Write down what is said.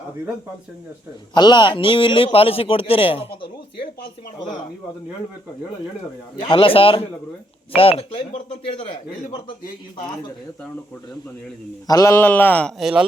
ಅದು ಇರೋದು ಪಾಲಿಸಿ ಹಂಗೆ ಅಷ್ಟೇ ಅದು. ಅಲ್ಲ, ನೀವು ಇಲ್ಲಿ ಪಾಲಿಸಿ ಕೊಡ್ತೀರಿ. ರೂಲ್ಸ್ ಹೇಳಿ ಪಾಲಿಸಿ ಮಾಡ್ಬೋದಲ್ಲ. ನೀವು ಅದನ್ನ ಹೇಳ್ಬೇಕು, ಹೇಳಿದಾರೆ ಯಾರು? ಅಲ್ಲ ಸರ್. ಹೇಳಿಲ್ಲ ಗುರುವೇ. ಸರ್. ಕ್ಲೈಮ್ ಬರ್ತಂತ ಹೇಳಿದಾರೆ, ಎಲ್ಲಿ ಬರ್ತಂತ ಇಂಥ ತಗೊಂಡು ಕೊಡ್ರಿ ಅಂತ ನಾನು ಹೇಳಿದ್ದೀನಿ. ಅಲ್ಲಲ್ಲಲ್ಲ, ಇಲ್ಲ.